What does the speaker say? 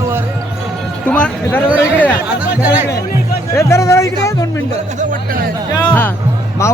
तुम्हाला जरा जरा इकडे या. जरा इकडे या. ए, जरा जरा इकडे या 2 मिनिटं. हा.